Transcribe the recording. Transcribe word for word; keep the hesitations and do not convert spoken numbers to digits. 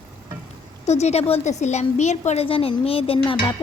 তো যেটা বলতেছিলাম, বিয়ের পরে জানেন মেয়েদের না বাপের।